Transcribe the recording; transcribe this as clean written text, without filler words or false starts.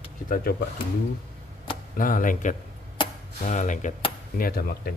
Kita coba dulu. Nah, lengket. Nah, lengket. Ini ada magnet.